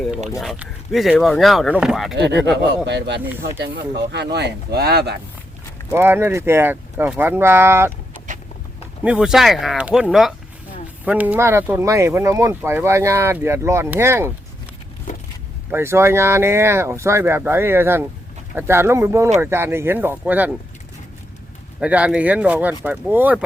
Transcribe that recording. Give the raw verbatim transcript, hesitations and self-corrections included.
บอกเงาวิเศษบอกเงาเดี๋ยวน้องบาด เออนั่นล่ะเว้าไปบัดนี้เฮาจังมาเขาห้าน้อยตัวบัด ก่อนนั่นที่แตกก็ฝันว่า มีผู้ชายหาคนเนาะเพิ่นมาแตต้นไม้เพิ่นเอาม่นต์ไปว่าหญ้าเดือดร้อนแห้ง ไปซอยหญ้าแหน่เอาซอยแบบไหนว่าท่านอาจารย์ลงไปเบื้องโน้นอาจารย์นี่เห็นดอกว่าท่านอาจารย์นี่เห็นดอกว่าไปโอ้ย